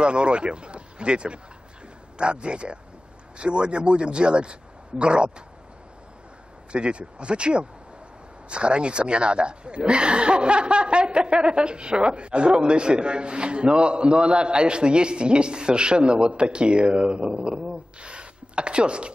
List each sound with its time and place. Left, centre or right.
0.0 s speech: right
6.7 s speech: right
18.0 s a sound: right